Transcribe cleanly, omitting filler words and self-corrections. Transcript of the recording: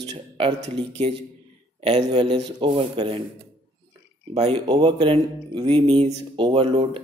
Earth leakage as well as overcurrent. By overcurrent we means overload